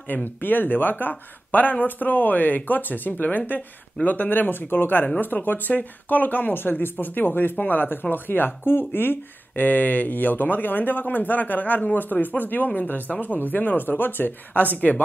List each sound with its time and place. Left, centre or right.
0.1 s speech: left